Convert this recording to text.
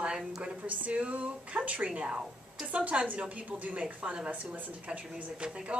I'm going to pursue country now. Because sometimes, you know, people do make fun of us who listen to country music. They think, oh,